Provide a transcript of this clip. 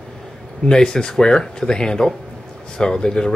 Nice and square to the handle. So they did a